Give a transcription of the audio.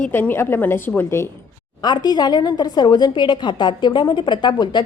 ही तन्वी आपल्या मनाशी बोलते. आरती झाल्यानंतर सर्वजण पेढे खातात. तेवढ्यामध्ये प्रताप बोलतात.